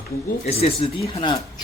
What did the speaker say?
바꾸고 SSD 하나.